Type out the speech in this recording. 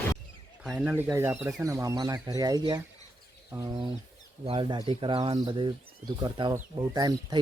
Finally guys, આપણે છે ને મામાના ઘરે આવી ગયા. વાળ દાઢી કરાવવાનું બધું બધું કરતા બહુ ટાઈમ થઈ.